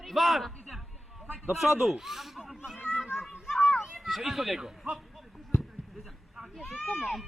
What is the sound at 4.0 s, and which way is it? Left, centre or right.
Speech, centre.